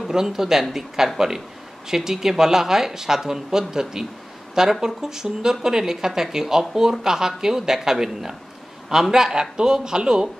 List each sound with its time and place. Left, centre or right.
0.1 s speech: centre